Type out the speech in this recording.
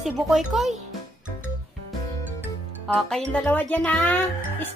Si Bukoy Koy. O, kayong dalawa dyan ah.